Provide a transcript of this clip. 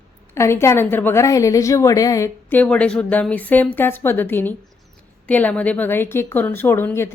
आणि त्यानंतर बघा राहिलेले जे वडे आहेत ते वडेसुद्धा मी सेम त्याच पद्धतीने तेलामध्ये बघा एक एक करून सोडून घेते.